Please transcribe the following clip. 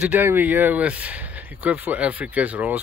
Today we're here with Equip for Africa's Ross.